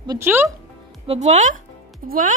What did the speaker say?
बुच्चू, बबुआ, बबुआ।